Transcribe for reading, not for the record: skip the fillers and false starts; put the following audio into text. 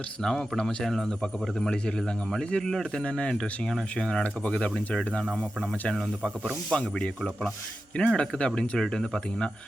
நாம இப்போ நம்ம சேனலில் வந்து பார்க்க போகிறது மலேசியரில் தாங்க. மலேசியரில் அடுத்து என்னென்ன இன்ட்ரெஸ்டிங்கான விஷயம் நடக்க போகுது அப்படின்னு சொல்லிட்டு தான் நாம இப்போ நம்ம சேனலில் வந்து பார்க்க போகிறோம். வாங்க வீடியோக்குள்ளே போகலாம். என்ன நடக்குது அப்படின்னு சொல்லிட்டு வந்து பார்த்தீங்கன்னா,